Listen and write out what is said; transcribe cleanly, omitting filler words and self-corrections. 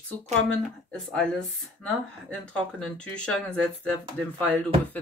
Zukommen, ist alles, ne, in trockenen Tüchern, gesetzt dem Fall, du befindest.